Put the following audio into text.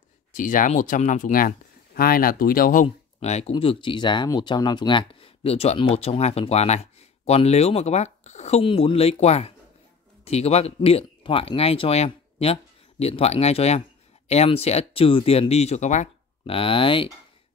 trị giá 150 ngàn. Hai là túi đeo hông, đấy, cũng được trị giá 150 ngàn. Lựa chọn một trong hai phần quà này. Còn nếu mà các bác không muốn lấy quà thì các bác điện thoại ngay cho em nhé. Điện thoại ngay cho em, em sẽ trừ tiền đi cho các bác. Đấy.